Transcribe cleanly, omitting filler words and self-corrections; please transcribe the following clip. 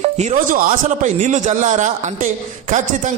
ఈరోజు ఆశలపై నీళ్లు జల్లారా అంటే ఖచ్చితంగా.